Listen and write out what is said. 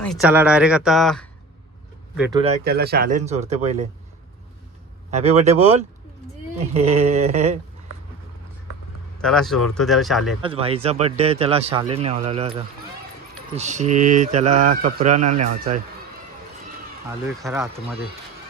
चला, डायरेक्ट आता भेटू डायरेक्ट त्याला शालेन सोडते पहिले. हॅपी बर्थडे बोल. त्याला सोडतो त्याला शालेत. आज भाईचा बर्थडे, त्याला शालेत न्यावं लागलो आता. शी त्याला कपडा न्यावायचा आहे. आलोय खरा आतमध्ये.